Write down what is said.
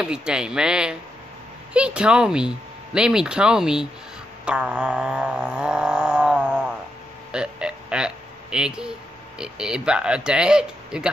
Everything, man. He told me, Lemmy told me, Iggy, about that.